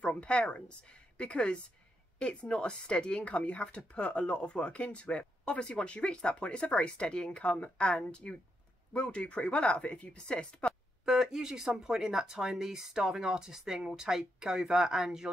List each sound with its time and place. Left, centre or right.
0.0 s a woman's voice: left
11.1 s speech: centre